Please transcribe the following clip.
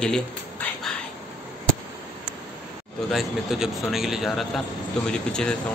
के लिए bye bye. तो गाइस मैं तो जब सोने के लिए जा रहा था तो मुझे पीछे से।